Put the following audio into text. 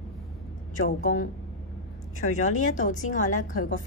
做工。除咗呢一度之外咧，佢個